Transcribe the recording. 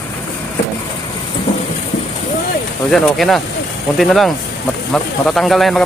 So dyan, okay na. Kunti na lang. Matatanggal na yan mga.